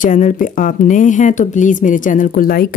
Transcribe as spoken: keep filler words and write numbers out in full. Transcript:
Channel पे आप नए हैं तो प्लीज़ मेरे चैनल को लाइक।